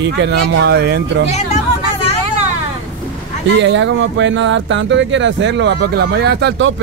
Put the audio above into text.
Y que nadamos adentro. Y andamos nadando. Y ella como puede nadar tanto que quiere hacerlo, ¿va? Porque la vamos a llegar hasta el tope.